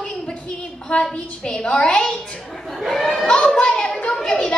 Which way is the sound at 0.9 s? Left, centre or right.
Left.